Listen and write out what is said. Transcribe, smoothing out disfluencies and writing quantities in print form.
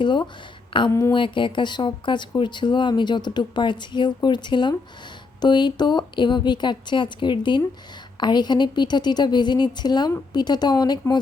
আম্মু একা একা সব কাজ করছিল, আমি যতটুকু পারছি হেল্প করছিলাম। তো এই তো এভাবেই কাটছে আজকের দিন। আর এখানে পিঠা টিঠা ভেজে নিচ্ছিলাম, পিঠাটা অনেক মজা।